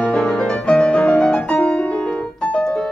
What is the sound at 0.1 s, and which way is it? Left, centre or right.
Music, centre.